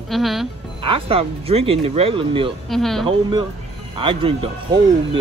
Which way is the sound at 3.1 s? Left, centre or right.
Centre.